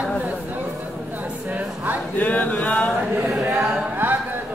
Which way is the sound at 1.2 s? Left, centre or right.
Right.